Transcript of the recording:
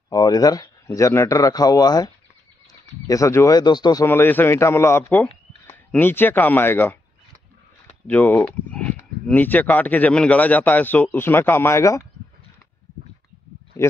और इधर जनरेटर रखा हुआ है। ये सब जो है दोस्तों, सो मतलब ये सब ईंटा मतलब आपको नीचे काम आएगा, जो नीचे काट के ज़मीन गड़ा जाता है सो उसमें काम आएगा। ये।